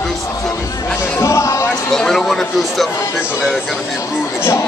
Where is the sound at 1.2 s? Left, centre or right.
Left.